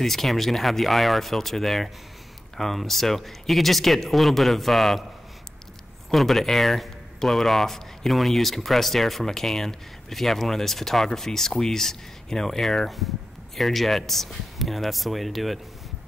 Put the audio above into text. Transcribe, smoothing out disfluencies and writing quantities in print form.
These cameras are going to have the IR filter there. So you could just get a little bit of air, blow it off. You don't want to use compressed air from a can, but if you have one of those photography squeeze, you know, air jets, you know, that's the way to do it.